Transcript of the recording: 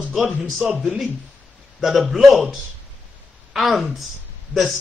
God himself believe that the blood and the